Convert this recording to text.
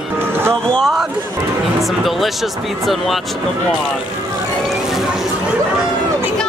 The vlog? Eating some delicious pizza and watching the vlog.